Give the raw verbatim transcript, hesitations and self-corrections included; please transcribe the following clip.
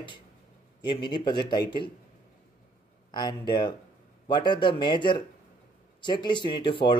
A mini project title and uh, what are the major checklist you need to follow.